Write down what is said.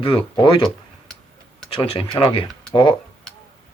어이, 좋. 천천히 편하게.